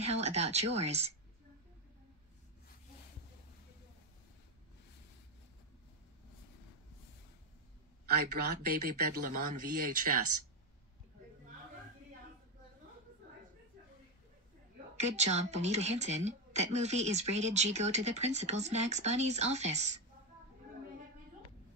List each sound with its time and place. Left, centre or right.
0.0 s a woman's voice: right
8.1 s speech: right
15.0 s a woman's voice: right